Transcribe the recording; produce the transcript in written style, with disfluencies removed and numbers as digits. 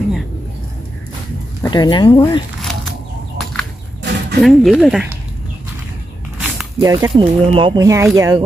Mà trời nắng quá, nắng dữ rồi ta. Giờ chắc 11, 12 giờ.